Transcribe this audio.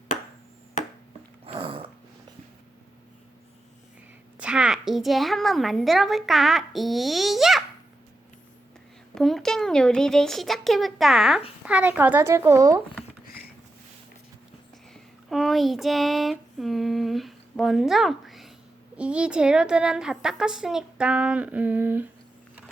자, 이제 한번 만들어 볼까? 이야! 본격 요리를 시작해볼까? 파를 걷어주고, 이제, 먼저 이 재료들은 다 닦았으니까,